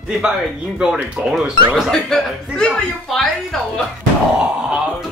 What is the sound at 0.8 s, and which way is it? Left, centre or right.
Speech, centre.